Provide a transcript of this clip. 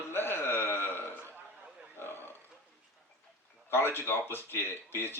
காலேஜுக்கு opposite pH.